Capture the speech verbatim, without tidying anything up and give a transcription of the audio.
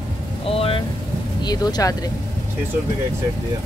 और ये दो चादरें। छः सौ रुपये का एक सेट दिया।